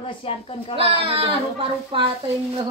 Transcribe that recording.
Ngeusiankeun kalau Lah, rupa-rupa teuing.